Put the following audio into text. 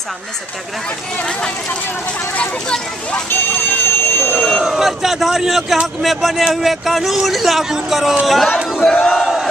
सामने सत्याग्रह करेंगे। पर्चाधारियों के हक में बने हुए कानून लागू करो।